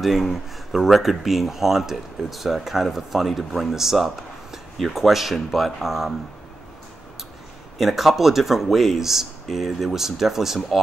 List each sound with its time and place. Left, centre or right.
0.0 s speech: centre
7.8 s speech: centre